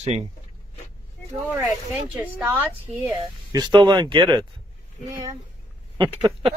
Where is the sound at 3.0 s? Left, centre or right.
Centre.